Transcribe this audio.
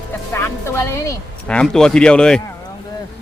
สามตัวเลยนี่ สามตัวทีเดียวเลย ลองดู